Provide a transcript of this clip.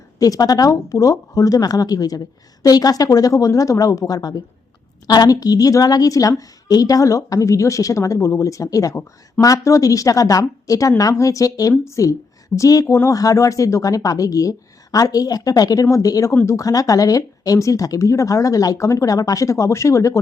তেজপাতাটাও পুরো হলুদে মাখামাখি হয়ে যাবে। তো এই কাজটা করে দেখো বন্ধুরা, তোমরা উপকার পাবে। আর আমি কি দিয়ে জোড়া লাগিয়েছিলাম এইটা হলো আমি ভিডিও শেষে তোমাদের বলবো বলেছিলাম। এই দেখো, মাত্র 30 টাকা দাম। এটার নাম হয়েছে এম সিল। যে কোনো হার্ডওয়ার্সের দোকানে পাবে গিয়ে। আর এই একটা প্যাকেটের মধ্যে এরকম দুখানা কালারের এমসিল থাকে। ভিডিওটা ভালো লাগলে লাইক কমেন্ট করে আমার পাশে থেকে অবশ্যই বলবে।